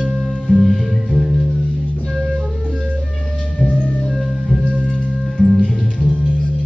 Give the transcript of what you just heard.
(no speech)